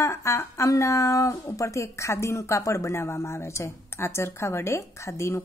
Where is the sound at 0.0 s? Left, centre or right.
Left.